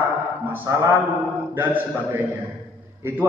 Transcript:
masa lalu, dan sebagainya. Itu.